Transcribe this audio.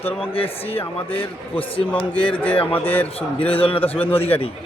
উত্তরবঙ্গে এসেছি। আমাদের পশ্চিমবঙ্গের যে আমাদের বিরোধী দলের নেতা শুভেন্দু অধিকারী,